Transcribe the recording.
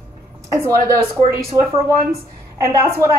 It's one of those squirty Swiffer ones, and that's what I